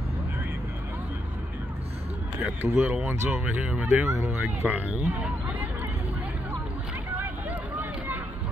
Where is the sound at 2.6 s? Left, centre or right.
Right.